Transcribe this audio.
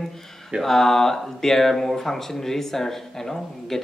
Yeah. There are more functionaries are, you know, getting.